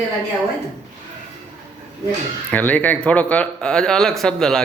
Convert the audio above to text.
હોય ને એટલે. એટલે એ કંઈક થોડોક અલગ શબ્દ લાગે.